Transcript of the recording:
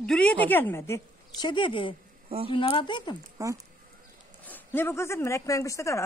Dürüye de gelmedi. Şey dedi. Dün aradıydım. Ha. Ne bu kız dedim ben ekmeğin pişti.